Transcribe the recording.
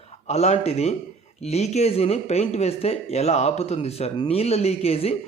అలాంటిది లీకేజీని పెయింట్ వేస్తే ఎలా ఆపుతుంది సార్? నీళ్ళ లీకేజీ.